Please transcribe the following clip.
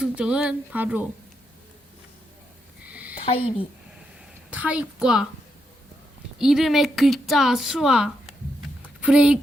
공통점은 바로 타입이. 타입과 이름의 글자 수와.